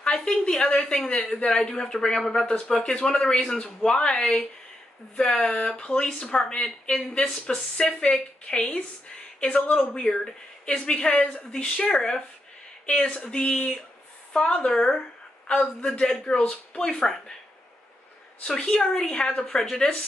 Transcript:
I think the other thing that I do have to bring up about this book is one of the reasons why the police department in this specific case is a little weird is because the sheriff is the father of the dead girl's boyfriend. So he already has a prejudice.